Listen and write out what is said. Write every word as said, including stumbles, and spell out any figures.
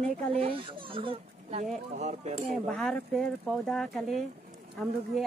के लिए हम लोग ये बाहर पेड़ पौधा के लिए हम लोग ये।